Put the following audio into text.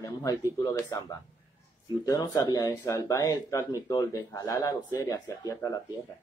Tenemos el título de Samba. Si usted no sabía, el Salva es el transmisor de jalar a los seres hacia aquí hasta la tierra.